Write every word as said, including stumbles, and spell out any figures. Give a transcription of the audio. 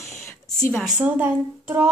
Si versano dentro.